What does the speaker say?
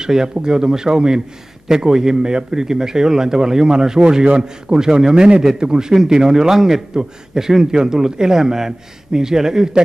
Ja pukeutumassa omiin tekoihimme ja pyrkimässä jollain tavalla Jumalan suosioon, kun se on jo menetetty, kun syntiin on jo langettu ja synti on tullut elämään, niin siellä yhtä.